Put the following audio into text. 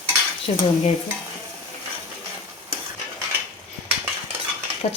शिजवून घ्यायचं.